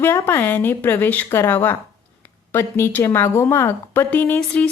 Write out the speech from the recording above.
उजव्या पायाने प्रवेश करावा. पत्नीचे मागोमाग पतीने श्री.